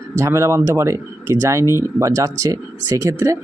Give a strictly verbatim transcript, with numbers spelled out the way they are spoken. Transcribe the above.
ঝামেলা বাঁধতে পারে কি যায়নি বা যাচ্ছে, সেক্ষেত্রে।